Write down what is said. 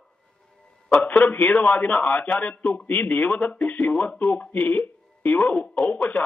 अत्र भेदवादिना आचार्यत्वोक्ति देवदत्ते सिंहत्वोक्ति इव।